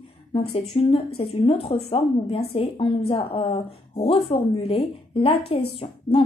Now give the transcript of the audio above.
Donc c'est une autre forme ou bien on nous a reformulé la question. Donc.